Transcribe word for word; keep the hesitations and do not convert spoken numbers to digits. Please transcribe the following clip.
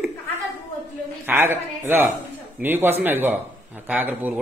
కాకర ఇదో నీకోసమే, ఇదిగో కాకర పూలు.